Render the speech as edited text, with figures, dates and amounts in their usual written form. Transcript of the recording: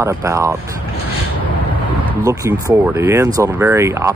About looking forward. It ends on a very